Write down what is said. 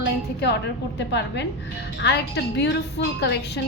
Online থেকে order করতে পারবেন। আর একটা বিউটিফুল কালেকশন।